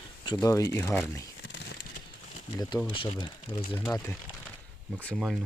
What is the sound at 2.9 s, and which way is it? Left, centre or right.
Speech, left.